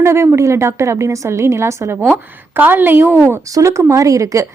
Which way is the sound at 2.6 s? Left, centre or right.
Right.